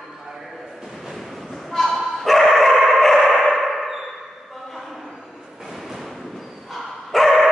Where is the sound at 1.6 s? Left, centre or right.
Centre.